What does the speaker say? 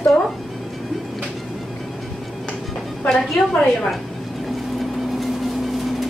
¿Todo? ¿Para aquí o para llevar?